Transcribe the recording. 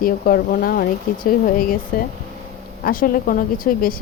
করব না, অনেক কিছুই হয়ে গেছে। আসলে কোনো কিছুই বেশি।